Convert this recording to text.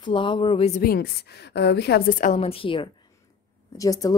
Flower with wings. We have this element here. Just a